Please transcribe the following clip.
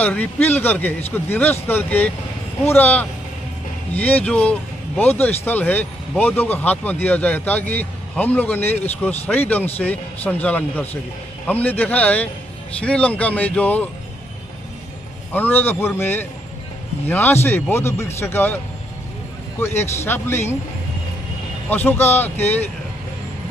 Repeal करके, इसको निरस्त करके पूरा ये जो बौद्ध स्थल है बौद्धों के हाथ में दिया जाए, ताकि हम लोगों ने इसको सही ढंग से संचालन कर सके। हमने देखा है श्रीलंका में जो अनुराधापुर में यहाँ से बौद्ध वृक्ष का को एक सैपलिंग अशोका के।